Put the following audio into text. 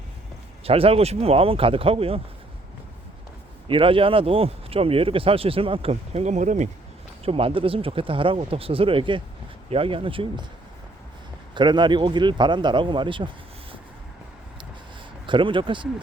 잘 살고 싶은 마음은 가득하고요. 일하지 않아도 좀 여유롭게 살 수 있을 만큼 현금 흐름이 좀 만들었으면 좋겠다 하라고 또 스스로에게 이야기하는 중입니다. 그런 날이 오기를 바란다라고 말이죠. 그러면 좋겠습니다.